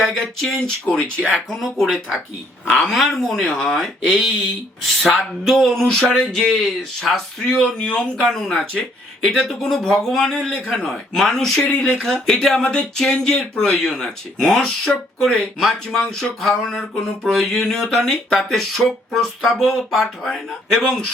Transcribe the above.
জায়গায় চেঞ্জ করেছি, এখনো করে থাকি। আমার মনে হয় এই শ্রাদ্ধ অনুসারে যে শাস্ত্রীয় নিয়ম কানুন আছে, এটা তো কোনো ভগবানের লেখা নয়, মানুষেরই লেখা। এটা আমাদের চেঞ্জের প্রয়োজন আছে। মহোৎসব করে মাছ মাংস খাওয়ানোর কোনো প্রয়োজনীয়তা নেই, তাতে শোক প্রস্তাবও পাঠ হয় না এবং।